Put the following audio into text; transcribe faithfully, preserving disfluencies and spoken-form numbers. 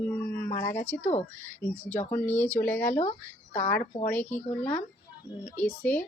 মারা গেছে তো, যখন নিয়ে চলে গেল তারপরে কী করলাম, এসে।